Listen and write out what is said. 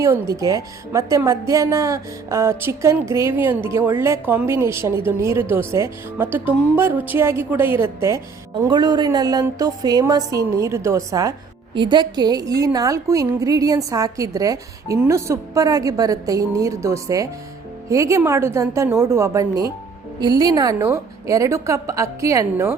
ಯೊಂದಿಗೆ ಮತ್ತು ಮಧ್ಯಾಹ್ನ ಚಿಕನ್ ಗ್ರೇವಿಯೊಂದಿಗೆ ಒಳ್ಳೆ ಕಾಂಬಿನೇಷನ್ ಇದು ನೀರು ದೋಸೆ. ಮತ್ತು ತುಂಬ ರುಚಿಯಾಗಿ ಕೂಡ ಇರುತ್ತೆ. ಮಂಗಳೂರಿನಲ್ಲಂತೂ ಫೇಮಸ್ ಈ ನೀರು ದೋಸೆ. ಇದಕ್ಕೆ ಈ 4 ಇಂಗ್ರೀಡಿಯೆಂಟ್ಸ್ ಹಾಕಿದರೆ ಇನ್ನೂ ಸೂಪರಾಗಿ ಬರುತ್ತೆ ಈ ನೀರು ದೋಸೆ. ಹೇಗೆ ಮಾಡುವುದಂತ ನೋಡುವ ಬನ್ನಿ. ಇಲ್ಲಿ ನಾನು 2 ಕಪ್ ಅಕ್ಕಿಯನ್ನು.